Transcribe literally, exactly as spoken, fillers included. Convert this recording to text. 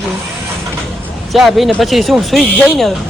ચા પીને પછી શું સુઈ જ જઈને.